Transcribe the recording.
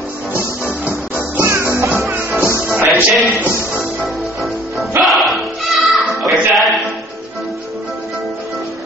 Attention. Go! Okay, set.